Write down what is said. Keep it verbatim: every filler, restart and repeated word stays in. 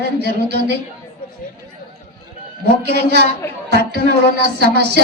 జరుగుతుంది. ముఖ్యంగా పట్టణంలో ఉన్న సమస్య.